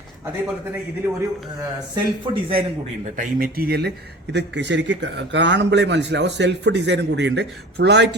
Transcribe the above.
അതേപോലെ തന്നെ ഇതിൽ ഒരു സെൽഫ് ഡിസൈനും കൂടിയുണ്ട് കേട്ടോ. ഈ മെറ്റീരിയൽ ഇത് ശരിക്കും കാണുമ്പോഴേ മനസ്സിലാവും, സെൽഫ് ഡിസൈനും കൂടിയുണ്ട്. ഫുള്ളായിട്ട്.